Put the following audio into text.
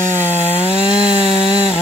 (no speech)